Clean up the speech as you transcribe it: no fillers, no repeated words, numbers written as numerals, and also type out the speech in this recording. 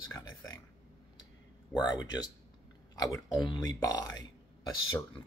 Kind of thing, where I would only buy a certain